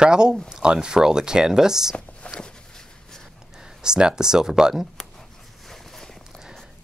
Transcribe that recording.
Travel, unfurl the canvas, snap the silver button.